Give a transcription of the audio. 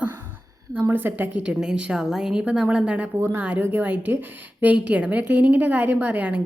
നമ്മൾ സെറ്റാക്കിയിട്ടുണ്ട് ഇൻഷാ അള്ളാ. ഇനിയിപ്പോൾ നമ്മളെന്താണ് പൂർണ്ണ ആരോഗ്യമായിട്ട് വെയിറ്റ് ചെയ്യണം. പിന്നെ ക്ലീനിങ്ങിന്റെ കാര്യം പറയുകയാണെങ്കിൽ.